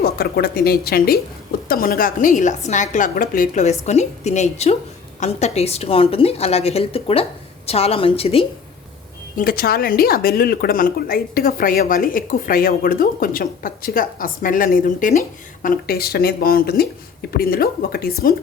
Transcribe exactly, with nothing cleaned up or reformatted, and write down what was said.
ఒక్కరు కూడా తినేయచ్చండి. ఉత్త మునగాకుని ఇలా స్నాక్ లాగా కూడా ప్లేట్లో వేసుకొని తినేయచ్చు, అంత టేస్ట్గా ఉంటుంది. అలాగే హెల్త్ కూడా చాలా మంచిది. ఇంకా చాలండి. ఆ వెల్లుల్లి కూడా మనకు లైట్గా ఫ్రై అవ్వాలి, ఎక్కువ ఫ్రై అవ్వకూడదు. కొంచెం పచ్చిగా ఆ స్మెల్ అనేది ఉంటేనే మనకు టేస్ట్ అనేది బాగుంటుంది. ఇప్పుడు ఇందులో ఒక టీ స్పూన్.